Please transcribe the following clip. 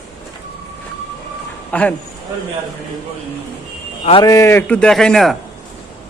আহেন। আরে একটু দেখাই না।